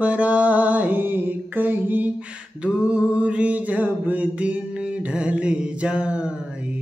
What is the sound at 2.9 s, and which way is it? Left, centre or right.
Music, centre.